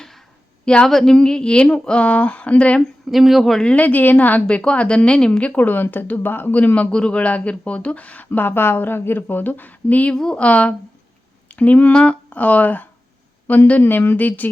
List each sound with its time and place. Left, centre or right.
0.6 s speech: centre
3.1 s a woman's voice: centre; by 14.5 s left